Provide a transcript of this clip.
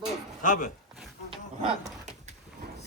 Tabi.